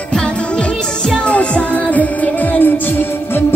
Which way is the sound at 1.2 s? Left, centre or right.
Left.